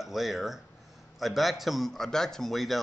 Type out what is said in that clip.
Layer. I backed him way down.